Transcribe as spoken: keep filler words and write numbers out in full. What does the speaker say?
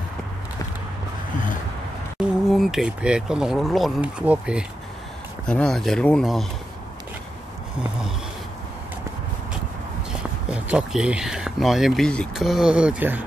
Un chạy phê cho nó lon chua phê nó chạy luôn nó cho cái nó em bị gì cơ thế.